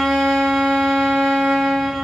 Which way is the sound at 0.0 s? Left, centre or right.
Centre.